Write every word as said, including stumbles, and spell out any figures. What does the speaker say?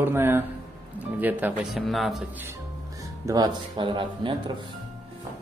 Где-то восемнадцать-двадцать квадратных метров.